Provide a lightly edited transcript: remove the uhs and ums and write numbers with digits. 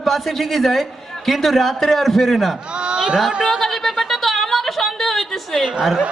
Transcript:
বাসে ঠিকই যায়, কিন্তু রাত্রে আর ফেরে না। এই পটুয়াখালীর ব্যাপারটা তো আমারও সন্দেহ হইতেছে। আর।